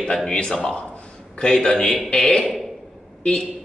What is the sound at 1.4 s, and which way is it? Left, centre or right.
Speech, centre.